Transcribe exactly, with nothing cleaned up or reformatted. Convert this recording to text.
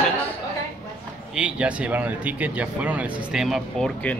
Y ya se llevaron el ticket, ya fueron al sistema porque